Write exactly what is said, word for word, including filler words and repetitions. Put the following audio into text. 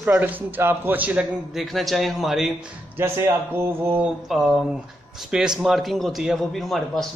Product आपको अच्छी लग देखना चाहें हमारी, जैसे आपको वो स्पेस मार्किंग होती है वो भी हमारे पास।